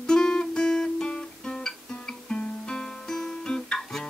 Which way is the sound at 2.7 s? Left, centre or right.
Centre.